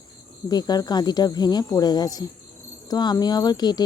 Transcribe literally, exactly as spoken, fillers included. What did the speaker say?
বেকার কাঁদিটা ভেঙে পড়ে গেছে। তো আমিও আবার কেটে।